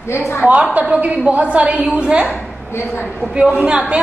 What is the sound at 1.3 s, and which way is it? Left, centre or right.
Speech, right.